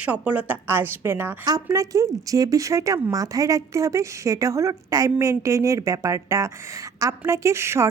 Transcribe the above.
সফলতা আসবে না। আপনাকে যে বিষয়টা মাথায় রাখতে হবে সেটা হলো টাইম মেনটেনের ব্যাপারটা। আপনাকে।